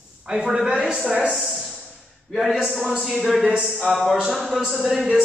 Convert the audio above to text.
Okay, for the bearing stress, we are just to consider this portion. Considering this